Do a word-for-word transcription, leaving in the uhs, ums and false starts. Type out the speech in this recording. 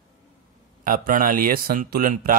આ પ્રણાલીએ સંતુલન પ્રાપ્ત.